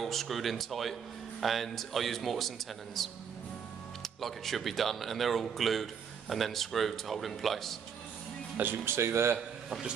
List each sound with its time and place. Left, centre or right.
0.0 s speech: centre
8.8 s speech: right
9.7 s speech: centre